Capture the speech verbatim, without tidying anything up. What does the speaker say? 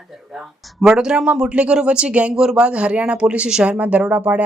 વડોદરામાં બુટલેગરો વચ્ચે ગેંગવોર બાદ હરિયાણા પોલીસે શહેરમાં દરોડા પાડ્યા.